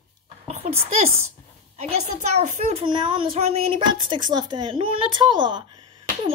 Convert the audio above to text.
What's this? I guess that's our food from now on. There's hardly any breadsticks left in it, nor Nutella. We